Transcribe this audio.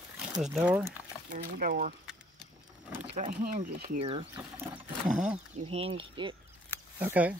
This door? There's a door. It's got hinges here. Uh-huh. You hinged it. Okay.